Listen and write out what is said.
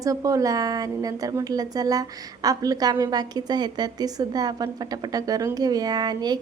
झोपवला आणि नंतर म्हटलं चला आपलं काम बाकीचं आहे तर ती सुद्धा आपण पटापटा करून घेऊया. आणि एक.